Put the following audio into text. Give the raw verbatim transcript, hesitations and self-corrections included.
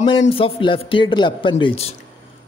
Prominence of left atrial appendage.